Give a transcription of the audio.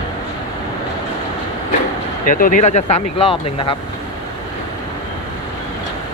เดี๋ยวตัวนี้เราจะซ้ำอีกรอบหนึ่งนะครับ